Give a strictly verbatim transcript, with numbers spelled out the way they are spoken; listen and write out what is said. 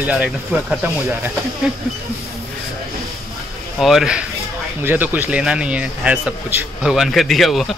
जा रहा है, एकदम पूरा ख़त्म हो जा रहा है। और मुझे तो कुछ लेना नहीं है, है सब कुछ भगवान का दिया हुआ।